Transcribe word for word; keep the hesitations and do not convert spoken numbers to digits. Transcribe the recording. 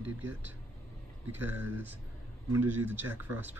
Did get, because I wanted to do the Jack Frost.